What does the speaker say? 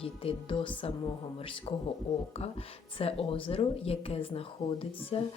Дійти до самого Морського Ока. Це озеро, яке знаходиться.